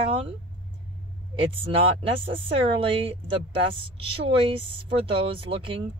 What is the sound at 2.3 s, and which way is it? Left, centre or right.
Speech, right.